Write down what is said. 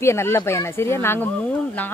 நல்ல பையனா சரியா? நாங்க 3